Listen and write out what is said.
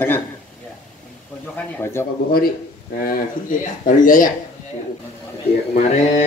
Tengah. Ya, pojokan ya. Pojok Pak Bukhari. Nah, Jaya. Iya, kemarin.